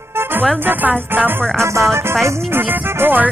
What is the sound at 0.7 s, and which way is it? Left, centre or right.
Speech, right.